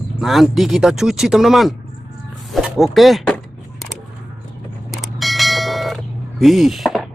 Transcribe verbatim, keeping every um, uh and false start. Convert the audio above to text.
Nanti kita cuci teman-teman. Oke. Wih.